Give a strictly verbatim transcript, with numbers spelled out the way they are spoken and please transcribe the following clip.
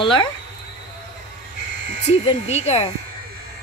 It's even bigger.